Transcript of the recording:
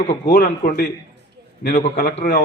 ఒక గోల్ అనుకోండి, నేను ఒక కలెక్టర్.